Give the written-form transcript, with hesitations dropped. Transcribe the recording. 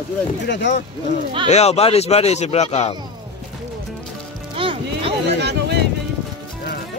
Sudah toh? Iyo, baris, baris di belakang.